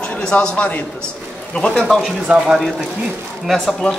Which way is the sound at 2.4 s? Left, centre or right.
Centre.